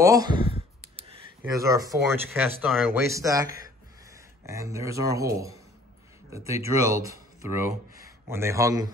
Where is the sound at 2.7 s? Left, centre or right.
Centre.